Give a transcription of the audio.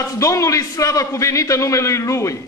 Domnului slava cuvenită numelui Lui.